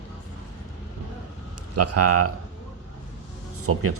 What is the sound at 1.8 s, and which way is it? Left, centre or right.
Speech, right.